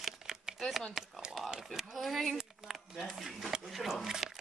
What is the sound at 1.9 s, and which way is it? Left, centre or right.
Speech, centre.